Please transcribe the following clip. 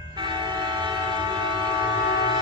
(no speech)